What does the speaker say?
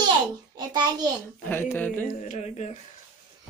Олень. Это олень. А это олень? Рога.